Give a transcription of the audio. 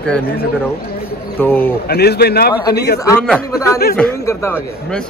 अनीस इधर आओ। तो अनीस भाई ना भी तो नहीं करते। आपको नहीं पता अनीस स्विमिंग करता हो गया। मैं।